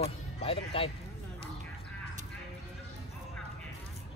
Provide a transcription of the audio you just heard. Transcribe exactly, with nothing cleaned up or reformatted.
Bảy tám cây.